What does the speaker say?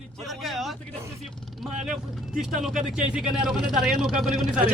মাইলে 30টা নৌকা দেখে আইছি এখানে, আর ওখানে দাঁড়িয়ে নৌকা গনি গনি।